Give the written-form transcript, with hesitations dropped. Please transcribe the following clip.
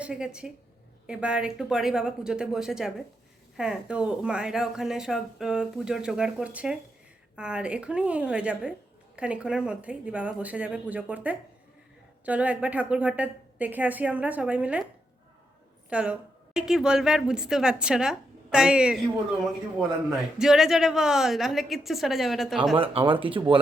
এসে গেছি। এবার একটু পরেই বাবা পুজোতে বসে যাবে। হ্যাঁ, তো মায়েরা ওখানে সব পুজোর জোগাড় করছে, আর এখনই হয়ে যাবে খানিকক্ষণের মধ্যেই। দি বাবা বসে যাবে পুজো করতে। চলো একবার ঠাকুর ঘরটা দেখে আসি আমরা সবাই মিলে। চলো। কি বলবে আর বুঝতে পারছে না, তাই। কি বলবো, আমার কিছু বলার নাই। জোরে জোরে বল, নাহলে কিচ্ছু শোনা যাবে না তোর। আমার কিছু বলার।